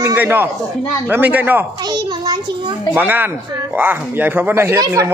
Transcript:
ꯃꯤꯡ ꯀꯩꯅꯣ? ꯅꯪ ꯃꯤꯡ ꯀꯩꯅꯣ? ꯑꯩ ꯃꯉꯥꯟ ꯁꯤꯡꯉꯣ꯫ ꯃꯉꯥꯟ꯫ ꯋꯥ, ꯌꯥꯏꯐꯕꯅ ꯍꯦꯠꯅꯤꯅ꯫